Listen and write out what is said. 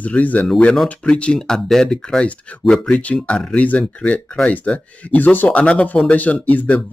Risen. We are not preaching a dead Christ. We are preaching a risen Christ. Is also another foundation is the